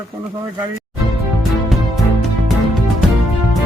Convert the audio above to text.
কোনো সময় গাড়ি।